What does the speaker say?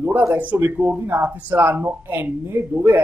Allora adesso le coordinate saranno n, dove